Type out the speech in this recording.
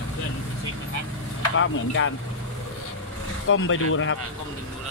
เพื่อนเช็คนะครับ ก็เหมือนกัน ก้มไปดูนะครับ ก้มดึงดูแล้ว